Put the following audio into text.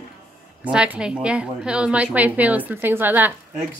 Exactly, yeah. Put on microwave meals and things like that. Eggs.